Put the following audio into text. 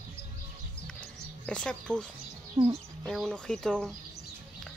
Eso es pus. Es un ojito.